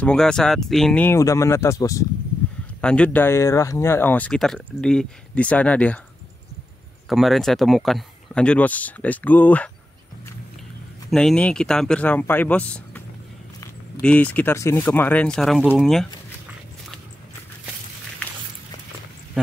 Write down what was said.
Semoga saat ini udah menetas bos. Lanjut daerahnya, oh sekitar di sana dia. Kemarin saya temukan. Lanjut bos, let's go. Nah ini kita hampir sampai bos. Di sekitar sini kemarin sarang burungnya.